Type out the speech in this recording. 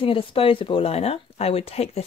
Using a disposable liner, I would take the